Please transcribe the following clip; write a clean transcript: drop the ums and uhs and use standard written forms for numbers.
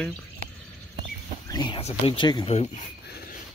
Man, that's a big chicken coop.